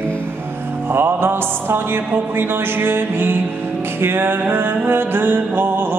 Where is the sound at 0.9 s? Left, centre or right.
Right.